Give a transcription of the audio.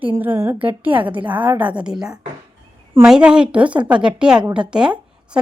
ತಿಂದ್ರೂ ಗಟ್ಟಿ ಆಗೋದಿಲ್ಲ, ಹಾರ್ಡ್ ಆಗೋದಿಲ್ಲ. ಮೈದಾ ಹಿಟ್ಟು ಸ್ವಲ್ಪ ಗಟ್ಟಿ ಆಗಿಬಿಡುತ್ತೆ.